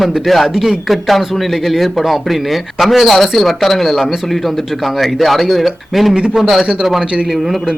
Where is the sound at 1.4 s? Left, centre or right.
Centre.